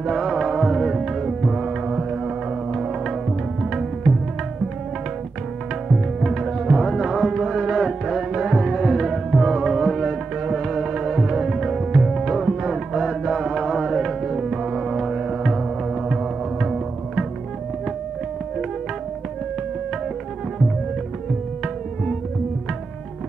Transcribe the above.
پدارتھ پایا۔ ایسا نام رتن نرمولک پن پدارتھ پایا۔